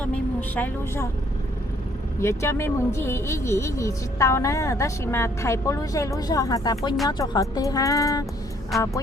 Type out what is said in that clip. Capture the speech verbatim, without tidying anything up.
Mấy muốn sai lú rồi giờ cho mấy muốn gì ý gì ý gì chỉ tao nè, đó là mà thầy bố lú dây lú rồi hả, ta bố nhớ cho họ tư ha à bố.